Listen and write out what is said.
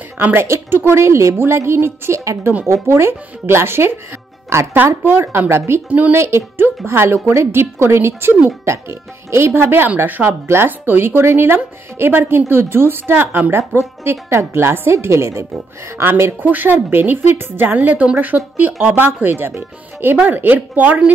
আমরা একটু করে লেবু লাগিয়ে নিচ্ছি একদম ওপরে গ্লাসের, আর তারপর আমরা বিট নুনে একটু ভালো করে ডিপ করে নিচ্ছি মুখটাকে। এইভাবে আমরা সব গ্লাস তৈরি করে নিলাম। এবার কিন্তু জুসটা আমরা প্রত্যেকটা গ্লাসে ঢেলে দেব। আমের খোসার বেনিফিটস জানলে তোমরা সত্যি অবাক হয়ে যাবে। এবার এরপর।